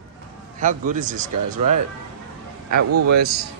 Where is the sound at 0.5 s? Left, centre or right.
Right.